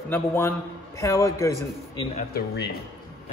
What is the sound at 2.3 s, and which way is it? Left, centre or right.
Speech, left.